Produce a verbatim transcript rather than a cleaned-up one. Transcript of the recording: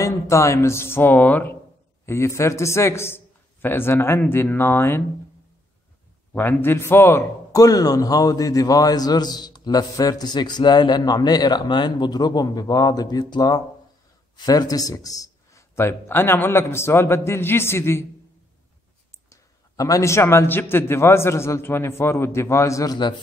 nine times four هي ستة وثلاثين. فإذا عندي ال تسعة وعندي ال أربعة، كلهم هودي divisors لل ستة وثلاثين. لا، لأنه عم لاقي رقمين بضربهم ببعض بيطلع ستة وثلاثين. طيب، أنا عم أقول لك بالسؤال بدي ال GCD. أم أني شو عملت؟ جبت ال divisors لل أربعة وعشرين وال divisors لل.